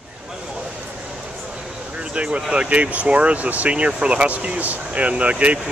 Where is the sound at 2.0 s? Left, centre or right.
Right.